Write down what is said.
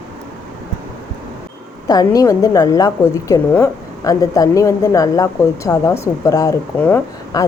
தண்ணி வந்து நல்லா கொதிக்கணும். அந்த தண்ணி வந்து நல்லா கொதிச்சாதான் சூப்பராக இருக்கும்.